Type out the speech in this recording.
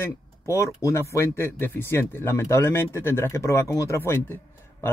Por una fuente deficiente. Lamentablemente tendrás que probar con otra fuente.